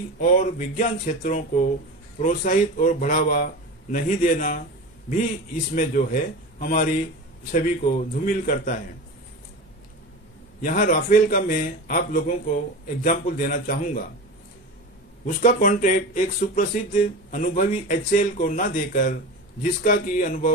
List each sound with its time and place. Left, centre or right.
0.2 s speech: left
5.8 s speech: left
10.6 s speech: left
15.2 s speech: left